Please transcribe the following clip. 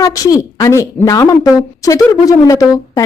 అనే నామంతో చతుర్భుజములతో.